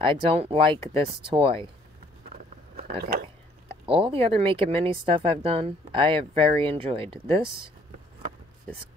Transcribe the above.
I don't like this toy. Okay. All the other Make It Mini stuff I've done, I have very enjoyed. This is